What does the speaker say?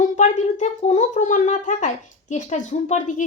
ঝুম্পার বিরুদ্ধে কোনো প্রমাণ না থাকায় কেসটা ঝুম্পার দিকে।